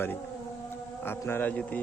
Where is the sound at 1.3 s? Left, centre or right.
Left.